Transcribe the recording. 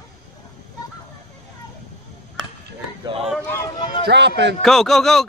There you go. Dropping. Go, go, go.